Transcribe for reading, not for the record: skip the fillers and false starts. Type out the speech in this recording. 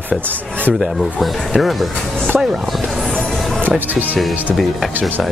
Benefits through that movement. And remember, play round. Life's too serious to be exercising.